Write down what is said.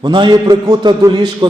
Вона є прикута до ліжка.